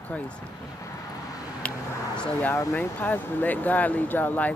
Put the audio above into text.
Crazy. So y'all remain positive. Let God lead y'all life.